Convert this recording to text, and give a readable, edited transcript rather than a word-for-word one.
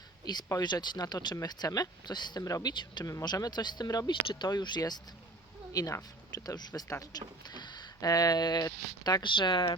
I spojrzeć na to, czy my chcemy coś z tym robić, czy my możemy coś z tym robić, czy to już jest enough, czy to już wystarczy. Także.